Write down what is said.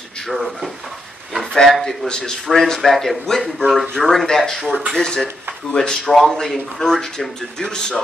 German. In fact, it was his friends back at Wittenberg during that short visit who had strongly encouraged him to do so.